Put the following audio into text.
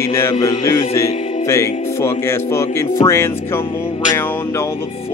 Never lose it. Fake fuck ass fucking friends come around all the